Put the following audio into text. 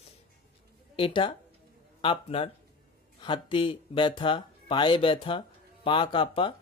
এটা আপনার হাতে ব্যথা, পায়ে ব্যথা, পা কাঁপা।